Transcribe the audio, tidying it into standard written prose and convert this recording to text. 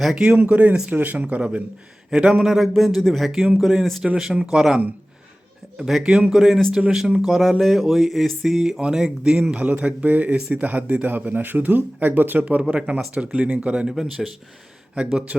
Vacuum করে installation করাবেন। এটা মনে রাখবেন, যদি ভ্যাকিউম করে ইনস্টলেশন করান, ভ্যাকিউম করে ইনস্টলেশন করালে ওই এসি অনেক দিন ভালো থাকবে, এসিতে হাত দিতে হবে না। শুধু এক বছর পর পর একটা মাস্টার ক্লিনিং করায় নেবেন, শেষ। এক বছর।